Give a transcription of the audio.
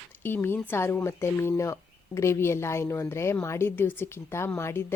ಈ ಮೀನು ಸಾರು ಮತ್ತು ಮೀನು ಗ್ರೇವಿ ಎಲ್ಲ ಏನು ಅಂದರೆ ಮಾಡಿದ ದಿವಸಕ್ಕಿಂತ ಮಾಡಿದ್ದ.